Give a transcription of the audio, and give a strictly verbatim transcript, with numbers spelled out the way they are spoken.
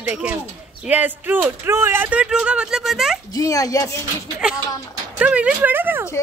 देखें, yes true true. यार तुम्हें ट्रू का मतलब पता है? जी हाँ, यस। तुम इंग्लिश पढ़े हो?